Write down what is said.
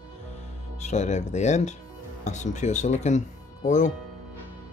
Straight over the end. Some pure silicone oil.